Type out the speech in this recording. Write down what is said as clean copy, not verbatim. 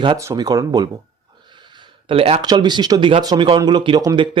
দ্বিঘাত সমীকরণ বলবো। তাহলে একচল বিশিষ্ট দ্বিঘাত সমীকরণগুলো কীরকম দেখতে?